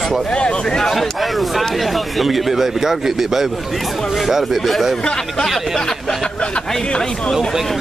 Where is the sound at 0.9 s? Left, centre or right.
Centre.